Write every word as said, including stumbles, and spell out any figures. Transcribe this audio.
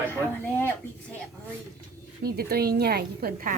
เอาแล้วปีแสบเฮ้ย มีแต่ตัวใหญ่ๆที่เพิ่นทา